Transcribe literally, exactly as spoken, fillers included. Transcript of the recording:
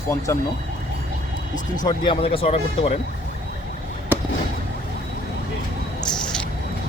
পঞ্চান্ন। স্ক্রিনশট দিয়ে আমাদের কাছে অর্ডার করতে পারেন।